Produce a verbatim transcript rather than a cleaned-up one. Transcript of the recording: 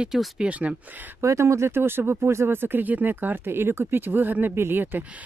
Успешным. Поэтому для того, чтобы пользоваться кредитной картой или купить выгодно билеты,